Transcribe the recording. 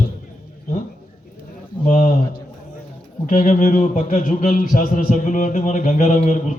మా ముఖ్యంగా మీరు పక్క జూకల్ శాసనసభ్యులు అంటే మన గంగారాం గారు గుర్తు.